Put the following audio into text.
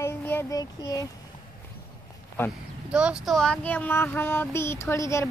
ये देखिए दोस्तों, आगे हम अभी थोड़ी देर।